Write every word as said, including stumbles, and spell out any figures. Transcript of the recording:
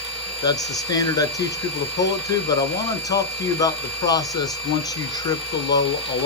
That's the standard I teach people to pull it to, but I want to talk to you about the process once you trip the low alarm.